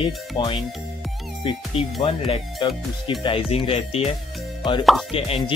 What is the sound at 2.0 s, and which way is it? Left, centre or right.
Speech, centre.